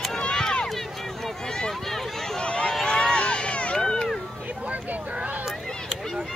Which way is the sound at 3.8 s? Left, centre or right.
Centre.